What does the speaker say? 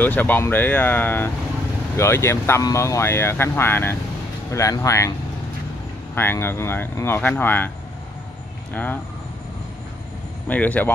Rửa xà bông để gửi cho em Tâm ở ngoài Khánh Hòa nè, với lại anh Hoàng ở ngoài Khánh Hòa đó. Mấy rửa xà bông.